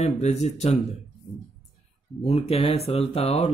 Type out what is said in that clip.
ब्रजचंद। गुण क्या है? सरलता और